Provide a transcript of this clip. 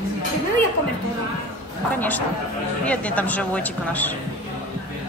Yo me voy a comer todo. Конечно. Бедный там животик наш.